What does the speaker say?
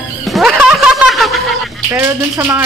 Pero dun sa mga